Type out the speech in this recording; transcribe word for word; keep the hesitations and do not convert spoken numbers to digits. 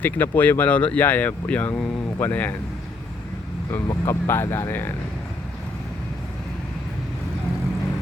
Tik na po yung manonood. Yeah, yung, yung kuha na yan. Yung Makampana na yan.